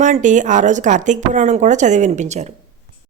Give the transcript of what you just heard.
Aunty ఆ రోజు కార్తీక పురాణం కూడా చదివి వినిపించారు.